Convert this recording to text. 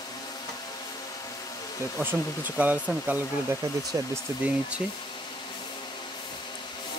তো অসংখ্য কিছু কালার আছে, আমি কালারগুলো দেখা দিচ্ছি, অ্যাড্রেসটা দিয়ে নিচ্ছি।